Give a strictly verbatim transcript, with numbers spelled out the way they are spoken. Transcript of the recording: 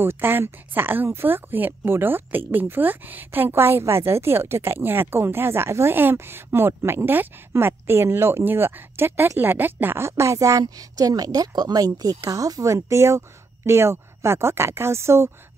Bù Tam, xã Hưng Phước, huyện Bù Đốp, tỉnh Bình Phước. Thanh quay và giới thiệu cho cả nhà cùng theo dõi với em một mảnh đất mặt tiền lộ nhựa, chất đất là đất đỏ ba gian. Trên mảnh đất của mình thì có vườn tiêu, điều và có cả cao su.